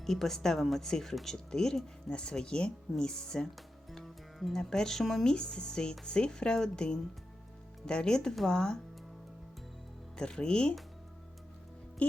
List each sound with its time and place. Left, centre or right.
0.0 s speech: centre
3.9 s music: centre
4.5 s speech: centre
10.2 s speech: centre